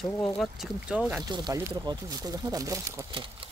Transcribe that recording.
저거가 지금 저기 안쪽으로 말려 들어가지고 물고기가 하나도 안 들어갔을 것 같아.